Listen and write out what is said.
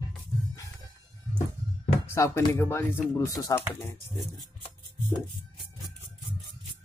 साफ करने के बाद इसे ब्रश से साफ कर लेंगे अच्छी तरह से।